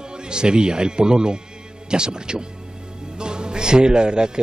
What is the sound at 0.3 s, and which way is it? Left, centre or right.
A man's voice, right.